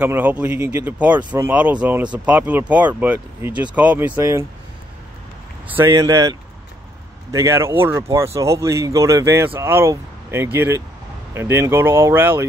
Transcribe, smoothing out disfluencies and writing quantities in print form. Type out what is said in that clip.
Coming, hopefully he can get the parts from AutoZone. It's a popular part, but he just called me saying that they got to order the part. So hopefully he can go to Advance Auto and get it, and then go to O'Reilly.